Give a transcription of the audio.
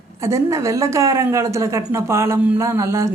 அது என்ன வெள்ளைக்காரங்காலத்தில் கட்டின பாலம்லாம் நல்லா.